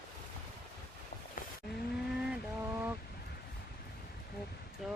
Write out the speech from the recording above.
5 ดอก 6 ด